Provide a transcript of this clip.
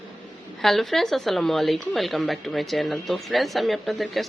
Hello friends, আসসালামু আলাইকুম, welcome back to my channel. তো ফ্রেন্ডস, আমি আপনাদের কাছ